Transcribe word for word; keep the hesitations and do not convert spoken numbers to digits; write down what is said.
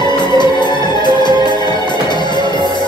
(no speech)